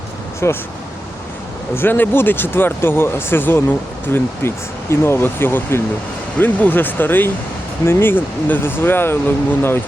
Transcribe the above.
Що ж, вже не буде четвертого сезону Twin Peaks і нових його фільмів. Він був вже старий, не міг, не дозволяли йому навіть.